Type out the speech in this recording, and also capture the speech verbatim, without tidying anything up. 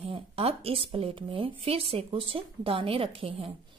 हैं। अब इस प्लेट में फिर से कुछ दाने रखे हैं।